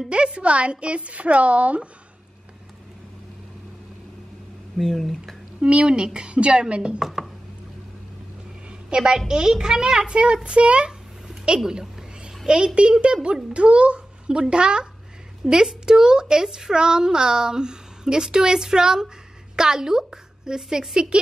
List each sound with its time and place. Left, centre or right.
0.1 s a woman's voice: right
4.7 s speech: centre
5.9 s a child's voice: right
7.0 s chopping: centre
8.9 s a child's voice: right
9.3 s a child's voice: right
12.4 s a child's voice: right
15.4 s chopping: centre
15.8 s a woman's voice: right